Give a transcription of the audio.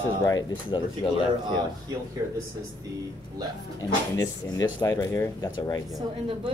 This is right. This is a left heel. Heel here. This is the left. And in this slide right here, that's a right heel. So in the book.